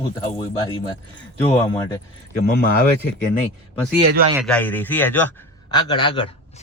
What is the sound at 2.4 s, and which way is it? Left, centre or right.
Speech, left.